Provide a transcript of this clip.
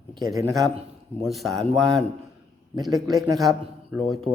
สังเกตเห็นนะครับ มวลสารว่าน เม็ดเล็ก ๆ นะครับโรยตัว